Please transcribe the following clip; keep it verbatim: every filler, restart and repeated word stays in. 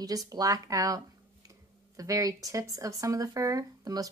You just black out the very tips of some of the fur, the most